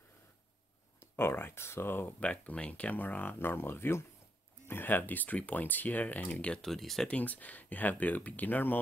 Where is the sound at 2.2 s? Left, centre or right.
Left.